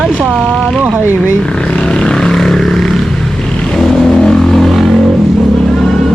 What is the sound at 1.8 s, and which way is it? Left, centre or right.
Vehicle, left.